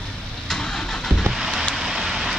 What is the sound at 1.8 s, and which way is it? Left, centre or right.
Vehicle, centre.